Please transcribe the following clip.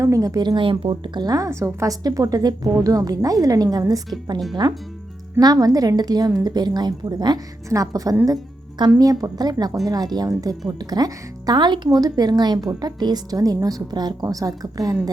நீங்கள் பெருங்காயம் போட்டுக்கலாம். ஸோ ஃபஸ்ட்டு போட்டதே போதும் அப்படின்னா இதில் நீங்கள் வந்து ஸ்கிப் பண்ணிக்கலாம். நான் வந்து ரெண்டுத்துலேயும் வந்து பெருங்காயம் போடுவேன். ஸோ நான் அப்போ வந்து கம்மியாக போட்டதால் இப்போ நான் கொஞ்சம் நிறையா வந்து போட்டுக்கிறேன். தாளிக்கும் போது பெருங்காயம் போட்டால் டேஸ்ட் வந்து இன்னும் சூப்பராக இருக்கும். ஸோ அதுக்கப்புறம் அந்த